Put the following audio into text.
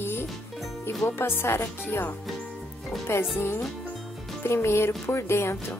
E vou passar aqui, ó, o pezinho primeiro por dentro.